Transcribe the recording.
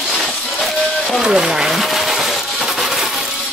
Good morning.